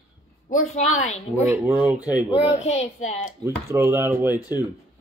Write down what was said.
We're fine. We're okay with that. We're okay with that. We can throw that away too.